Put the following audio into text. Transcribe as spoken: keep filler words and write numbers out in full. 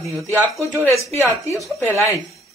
नहीं होती। आपको जो रेसिपी आती है उसको फैलाएं।